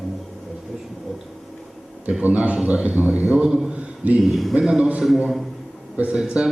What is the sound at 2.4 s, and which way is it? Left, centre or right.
Speech, right.